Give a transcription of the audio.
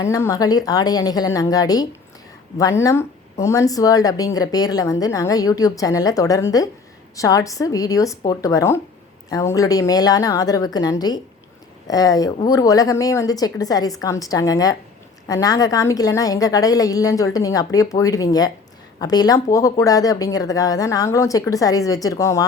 வண்ணம் மகளிர் ஆடை அணிகலன் அங்காடி, வண்ணம் உமன்ஸ் வேர்ல்டு அப்படிங்கிற பேரில் வந்து நாங்கள் யூடியூப் சேனலில் தொடர்ந்து ஷார்ட்ஸு வீடியோஸ் போட்டு வரோம். உங்களுடைய மேலான ஆதரவுக்கு நன்றி. ஊர் உலகமே வந்து செக்குடு சாரீஸ் காமிச்சிட்டாங்கங்க. நாங்கள் காமிக்கலைன்னா எங்கள் கடையில் இல்லைன்னு சொல்லிட்டு நீங்கள் அப்படியே போயிடுவீங்க. அப்படியெல்லாம் போகக்கூடாது அப்படிங்கிறதுக்காக தான் நாங்களும் செக்குடு சாரீஸ் வச்சுருக்கோம்.